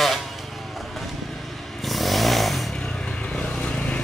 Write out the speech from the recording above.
(no speech)